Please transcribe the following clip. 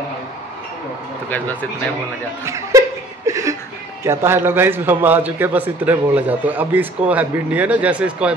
तो गाइस बस इतना ही बोलना चाहता हूँ। कहता है हेलो गाइस हम आ चुके हैं, बस इतने बोलना चाहता हूँ। अभी इसको हैबिट नहीं है ना, जैसे इसको।